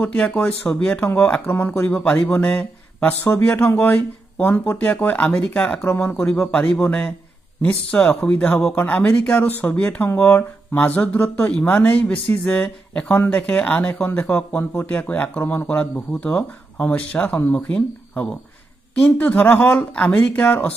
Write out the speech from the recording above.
পোনপটীয়াকৈ ছোভিয়েট সংঘক আক্ৰমণ কৰিব পাৰিবনে বা ছোভিয়েট সংঘই পোনপটীয়াকৈ আমেৰিকাক আক্ৰমণ কৰিব পাৰিবনে? নিশ্চয় অসুবিধা হ'ব, কাৰণ আমেৰিকা আৰু ছোভিয়েট সংঘৰ মাজৰ দূৰত্ব ইমানেই বেছি যে এখন দেশে আন এখন দেশক পোনপটীয়াকৈ আক্ৰমণ কৰাত বহুতো সমস্যাৰ সন্মুখীন হ'ব। কিন্তু ধৰা হ'ল আমেৰিকাৰ।